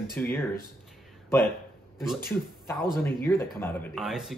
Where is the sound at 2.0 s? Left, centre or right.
Centre.